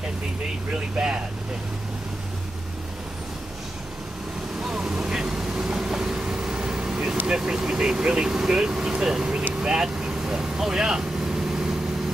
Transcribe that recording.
Can be made really bad. Oh, okay. There's a difference between really good pizza and really bad pizza. Oh yeah.